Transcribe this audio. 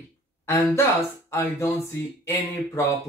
And thus, I don't see any problem.